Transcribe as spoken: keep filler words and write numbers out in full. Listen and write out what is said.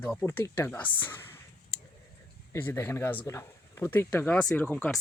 দেওয়া প্রত্যেকটা গাছ। এই যে দেখেন গাছগুলো, প্রত্যেকটা গাছ এরকম কাট।